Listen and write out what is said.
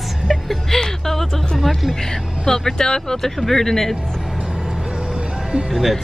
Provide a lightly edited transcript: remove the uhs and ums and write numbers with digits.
Oh, wat ongemakkelijk. Paul, vertel even wat er gebeurde net. Net.